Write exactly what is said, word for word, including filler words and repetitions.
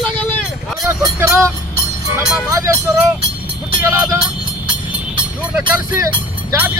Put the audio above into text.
ಅದಕ್ಕೋಸ್ಕರ ನಮ್ಮ ಮಾದೇಶ್ವರು ಗುಡ್ಡಿಗಳಾದ ಇವ್ರನ್ನ ಕರೆಸಿ ಜಾತಿ.